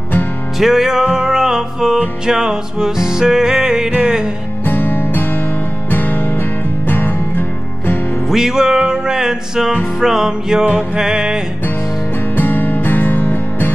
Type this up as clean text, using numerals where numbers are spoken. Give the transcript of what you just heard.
Till your awful jaws were sated, and we were ransomed from your hands.